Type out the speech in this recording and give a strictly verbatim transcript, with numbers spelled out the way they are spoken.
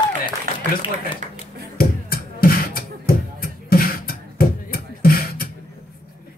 Ne, kdo.